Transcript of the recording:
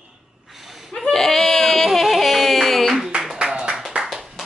Yay!